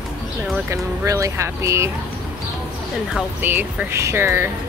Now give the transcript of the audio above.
They're looking really happy and healthy for sure.